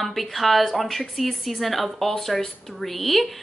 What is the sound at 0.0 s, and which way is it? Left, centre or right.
A woman's voice, centre.